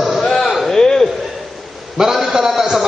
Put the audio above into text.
Maraming talata sa